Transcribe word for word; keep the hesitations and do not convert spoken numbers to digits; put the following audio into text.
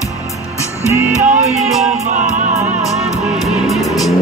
いろいろ。